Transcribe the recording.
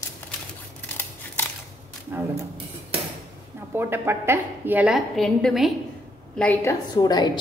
அவ்வளோதான். நான் போட்ட பட்டை இலை ரெண்டுமே லைட்டாக சூடாயிடுச்சு.